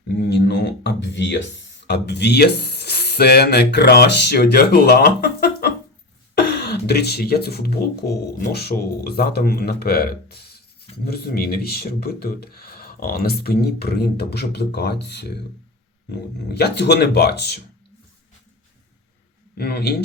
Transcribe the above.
Ні, ну, обвес. Обвес все найкраще одягла. До речі, я цю футболку ношу задом наперед. Не розумію, навіщо робити от на спині принт або ж аплікацію. Ну, я цього не бачу. Ну,